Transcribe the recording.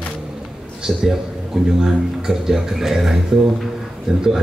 Setiap kunjungan kerja ke daerah itu tentu.